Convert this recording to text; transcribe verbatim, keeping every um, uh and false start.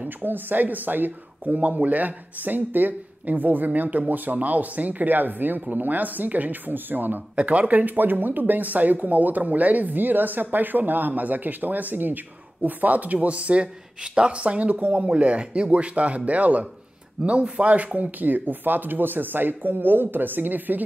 A gente consegue sair com uma mulher sem ter envolvimento emocional, sem criar vínculo. Não é assim que a gente funciona. É claro que a gente pode muito bem sair com uma outra mulher e vir a se apaixonar, mas a questão é a seguinte: o fato de você estar saindo com uma mulher e gostar dela não faz com que o fato de você sair com outra signifique